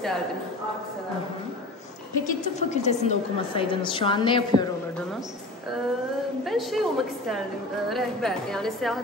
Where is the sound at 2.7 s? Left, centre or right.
Left.